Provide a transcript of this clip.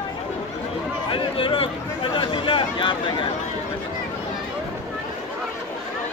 Hadi Doruk, hadi Atilla. Yarın da geldi.